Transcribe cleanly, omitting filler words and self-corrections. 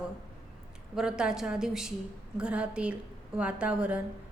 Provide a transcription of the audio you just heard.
व्रताच्या दिवशी घरातील वातावरण.